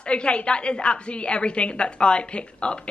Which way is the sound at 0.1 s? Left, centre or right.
Left.